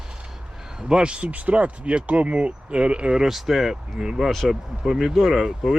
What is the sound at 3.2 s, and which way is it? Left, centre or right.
Speech, centre.